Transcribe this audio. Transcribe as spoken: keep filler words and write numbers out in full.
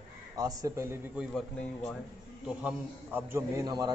आज से पहले भी कोई वर्क नहीं हुआ है। तो हम अब जो मेन हमारा।